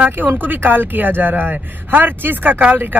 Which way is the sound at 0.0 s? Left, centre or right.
Right.